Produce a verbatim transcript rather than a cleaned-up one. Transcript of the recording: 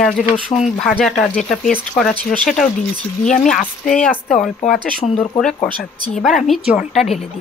পেঁয়াজ রসুন ভাজাটা যেটা পেস্ট করা ছিল সেটাও দিয়েছি। দিয়ে আমি আস্তে আস্তে অল্প আঁচে সুন্দর করে কষাচ্ছি। এবার আমি জলটা ঢেলে দিই।